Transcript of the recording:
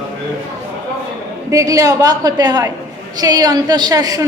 দেখলে অবাক হতে হয়। সেই অন্তঃসার।